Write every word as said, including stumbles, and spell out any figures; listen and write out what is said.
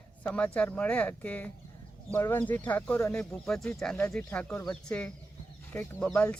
સમાચાર મળ્યા કે બળવંતજી ઠાકોર અને ભૂપતજી ચાંદાજી ઠાકોર વચ્ચે કંઈક બબાલ.